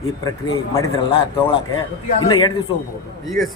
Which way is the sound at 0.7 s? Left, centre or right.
Centre.